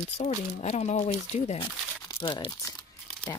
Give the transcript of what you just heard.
Sorting, I don't always do that, but that